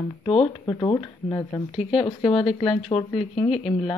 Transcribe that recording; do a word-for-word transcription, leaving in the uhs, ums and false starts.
टोट बटोट नज़म, ठीक है। उसके बाद एक लाइन छोड़ के लिखेंगे इमला।